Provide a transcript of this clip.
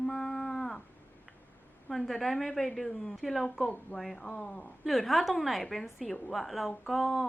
มากๆ มันจะได้ไม่ไปดึงที่เรากบไว้ออก หรือถ้าตรงไหนเป็นสิวอะเราก็